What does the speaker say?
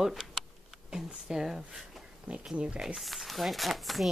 Instead of making you guys squint at seeing.